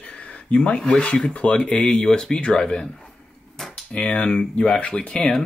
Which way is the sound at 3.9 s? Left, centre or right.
Left.